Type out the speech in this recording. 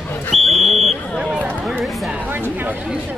Where is that? Orange County.